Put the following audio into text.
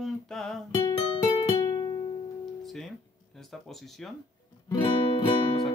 Punta. ¿Sí? En esta posición. Vamos a